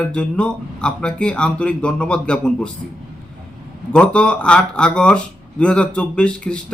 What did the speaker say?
জন্য আপনাকে আন্তরিক ধন্যবাদ জ্ঞাপন করছি। গত 8 আগস্ট 2024।